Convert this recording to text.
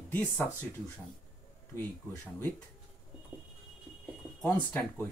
This substitution to equation with constant.